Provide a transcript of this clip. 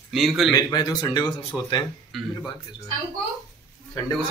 नींद खुल गई। मेरे भाई तो संडे को सब सोते हैं। मेरे बाल कैसे हो रहे हैं? संडे को।